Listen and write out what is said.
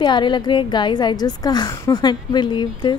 प्यारे लग रहे हैं guys, I just can't believe this.